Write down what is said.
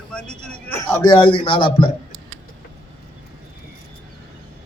அப்படியே அழுதுக்கு மேல அப்ல.